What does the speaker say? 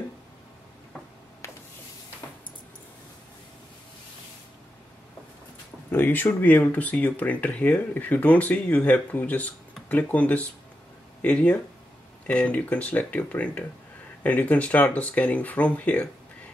Now you should be able to see your printer here. If you don't see, you have to just click on this area and you can select your printer and you can start the scanning from here.